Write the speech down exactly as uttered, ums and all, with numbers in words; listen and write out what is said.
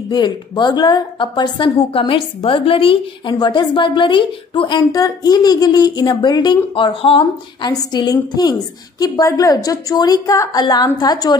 Built. Burglar, a person who commits burglary. And what is burglary? To enter illegally in a building or home and stealing things. कि burglar जो चोरी का alarm था, चोरी।